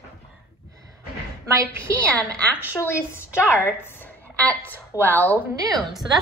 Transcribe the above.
My PM actually starts at 12 noon. So that's